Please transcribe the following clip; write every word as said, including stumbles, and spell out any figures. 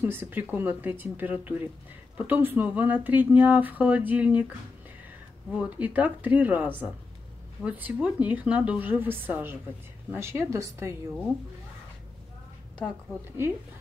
Смысле, при комнатной температуре. Потом снова на три дня в холодильник. Вот, и так три раза. Вот сегодня их надо уже высаживать. Значит, я достаю. Так вот, и